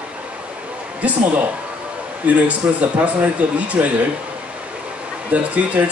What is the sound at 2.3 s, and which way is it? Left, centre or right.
A man's voice, right.